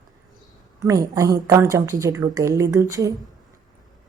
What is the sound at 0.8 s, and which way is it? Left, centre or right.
Speech, centre.